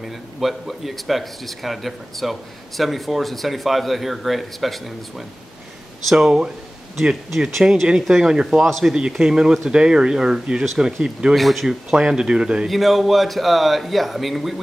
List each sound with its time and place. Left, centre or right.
0.0 s speech: centre
6.0 s speech: centre
8.6 s speech: centre
9.2 s speech: centre
11.3 s speech: centre
11.9 s speech: centre
12.6 s speech: centre